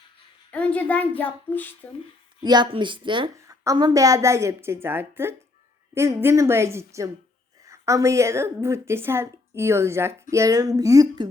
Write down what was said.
Önceden yapmıştım. Yapmıştı. Ama beraber yapacağız artık. Değil mi Bayezid'cim? Ama yarın muhteşem iyi olacak. Yarın büyük.